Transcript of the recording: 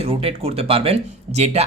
rotate করতে পারবেন, যেটা